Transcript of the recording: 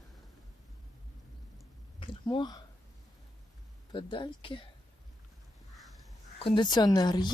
Кермо, педальки. Кондиціонер.